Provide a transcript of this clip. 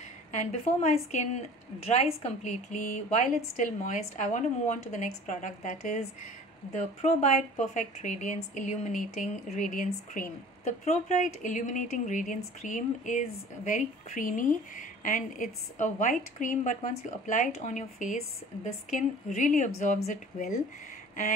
And before my skin dries completely, while it's still moist, I want to move on to the next product, that is the ProBright Perfect Radiance Illuminating Radiance Cream. The ProBright Illuminating Radiance Cream is very creamy and it's a white cream, but once you apply it on your face, the skin really absorbs it well.